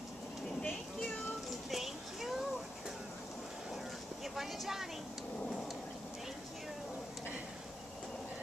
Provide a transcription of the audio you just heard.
Thank you. Thank you. Give one to Johnny. Thank you.